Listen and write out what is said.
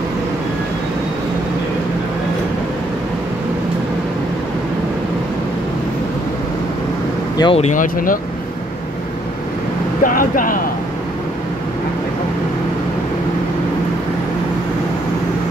150安全的，嘎嘎。